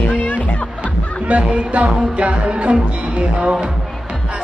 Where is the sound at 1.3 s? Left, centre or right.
Right.